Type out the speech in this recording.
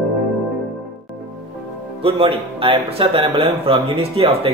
Good morning, I am Prasad Thanabalan from University of